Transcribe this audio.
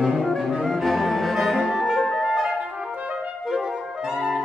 (no speech)